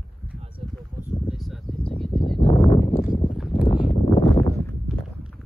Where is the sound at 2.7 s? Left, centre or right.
Left.